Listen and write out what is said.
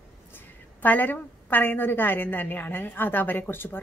പലരും പറയുന്ന ഒരു കാര്യം തന്നെയാണ്, അത് അവരെക്കുറിച്ച്.